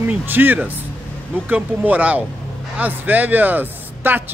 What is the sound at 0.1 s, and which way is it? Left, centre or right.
Speech, right.